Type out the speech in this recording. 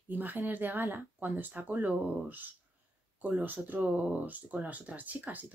Imágenes de gala cuando está con las otras chicas y